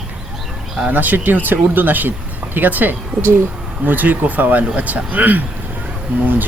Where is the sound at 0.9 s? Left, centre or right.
Right.